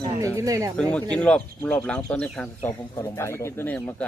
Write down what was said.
เพิ่งมากินรอบหลังตอนนี้ครั้งที่สองผมเข้าโรงพยาบาลมากินตัวนี้มันก็